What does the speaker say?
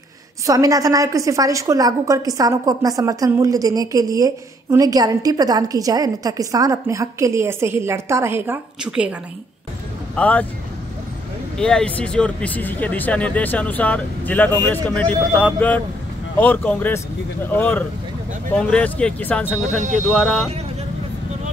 स्वामीनाथन आयोग की सिफारिश को लागू कर किसानों को अपना समर्थन मूल्य देने के लिए उन्हें गारंटी प्रदान की जाए, अन्यथा किसान अपने हक के लिए ऐसे ही लड़ता रहेगा, झुकेगा नहीं। आज AICC और PCC के दिशा निर्देशानुसार जिला कांग्रेस कमेटी प्रतापगढ़ और कांग्रेस के किसान संगठन के द्वारा।